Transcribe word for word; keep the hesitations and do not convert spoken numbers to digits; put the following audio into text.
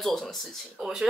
做什么事情？我们学